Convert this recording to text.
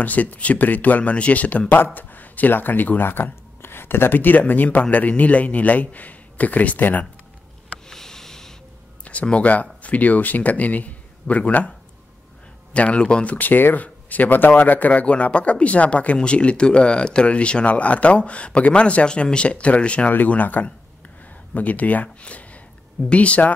Spiritual manusia setempat, silakan digunakan. Tetapi tidak menyimpang dari nilai-nilai kekristenan. Semoga video singkat ini berguna. Jangan lupa untuk share. Siapa tahu ada keraguan apakah bisa pakai musik tradisional atau bagaimana seharusnya musik tradisional digunakan. Begitu ya. Bisa.